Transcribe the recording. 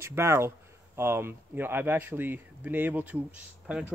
Barrel, you know, I've actually been able to penetrate.